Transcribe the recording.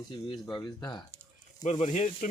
20 22 10. बरोबर, हे तुम्ही.